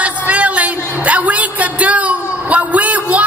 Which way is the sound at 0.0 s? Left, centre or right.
Right.